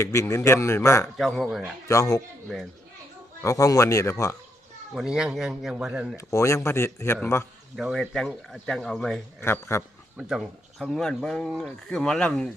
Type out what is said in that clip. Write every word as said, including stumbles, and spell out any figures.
ขวิ่งเด่นๆนี่มา เจ้าหกนั่นแหละ จอหก แม่น เอาของงวดนี้เด้อพ่อ วันนี้ยังยังยังบ่ทัน โอ้ยังบ่ได้เฮ็ดบ่ เดี๋ยวเฮ็ดจังจังเอาไหม ครับครับ มันต้องคำนวณเบิ่งคือหมอลำ